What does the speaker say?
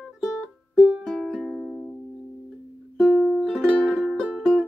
(no speech)